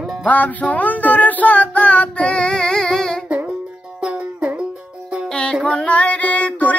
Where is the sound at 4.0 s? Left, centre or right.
Right.